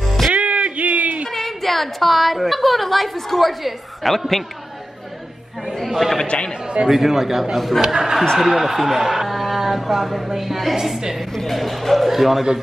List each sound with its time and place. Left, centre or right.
0.3 s a sound: right
1.3 s a woman's voice: centre
5.9 s chatter: centre
6.2 s a man's voice: left
6.9 s a man's voice: centre
7.5 s speech: centre
7.8 s a man's voice: centre
10.8 s a man's voice: centre
11.5 s speech: centre